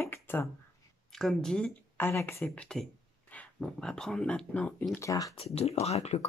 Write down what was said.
Comme dit, à l'accepter. Bon, on va prendre maintenant une carte de l'oracle.